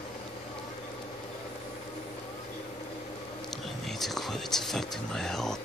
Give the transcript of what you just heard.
I need to quit. It's affecting my health.